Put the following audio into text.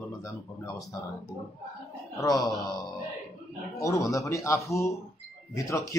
गर्न जानुपर्ने अवस्था रहेको र अरूभन्दा पनि आफूभित्र के।